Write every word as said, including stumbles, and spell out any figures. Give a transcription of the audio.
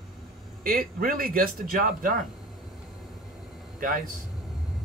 It really gets the job done. Guys.